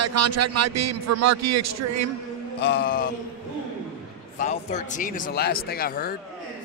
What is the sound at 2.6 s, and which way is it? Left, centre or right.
Speech, left.